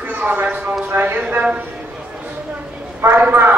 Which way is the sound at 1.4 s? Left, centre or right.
Centre.